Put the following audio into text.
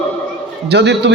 যদি তুমি।